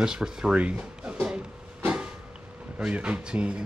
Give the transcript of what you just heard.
This for 3. Okay. I owe you 18.